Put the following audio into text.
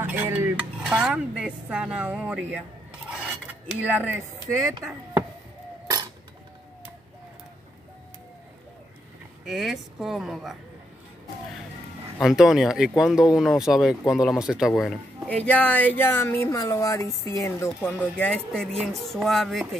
El pan de zanahoria. Y la receta es cómoda. Antonia, ¿y cuándo uno sabe cuándo la masa está buena? Ella misma lo va diciendo cuando ya esté bien suave, que